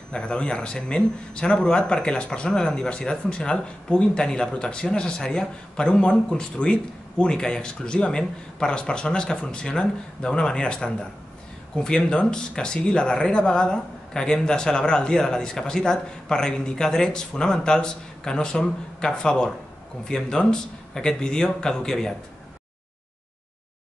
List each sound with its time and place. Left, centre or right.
0.1 s speech: centre